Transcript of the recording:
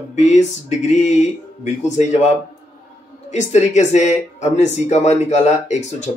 126 degree, बिल्कुल सही जवाब। इस तरीके से हमने सी का मान निकाला 126।